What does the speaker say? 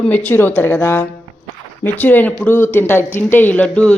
Mature అవుతారు కదా, mature అయినప్పుడు తింటే ఈ లడ్డు.